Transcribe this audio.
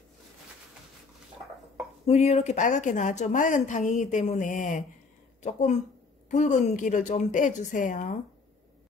물이 이렇게 빨갛게 나왔죠. 맑은 탕이기 때문에 조금 붉은 기를 좀 빼주세요.